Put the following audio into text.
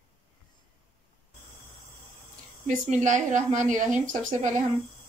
बिस्मिल्लाहिर्रहमानिर्रहीम। सबसे पहले हम